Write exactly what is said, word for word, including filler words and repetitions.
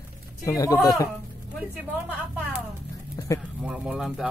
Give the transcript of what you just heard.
Cimol. Mun cimol mah apal. Mol-molan teh.